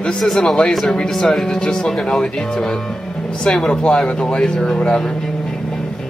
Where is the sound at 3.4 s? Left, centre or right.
Centre.